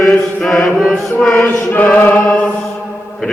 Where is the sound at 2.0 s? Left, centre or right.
Left.